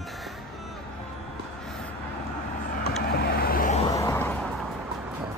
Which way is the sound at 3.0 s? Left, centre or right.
Left.